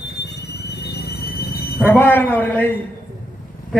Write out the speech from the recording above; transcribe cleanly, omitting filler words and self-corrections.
பிரபாகரன் அவர்களை.